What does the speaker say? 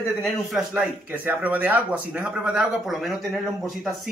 De tener un flashlight que sea a prueba de agua. Si no es a prueba de agua, por lo menos tenerlo en bolsita.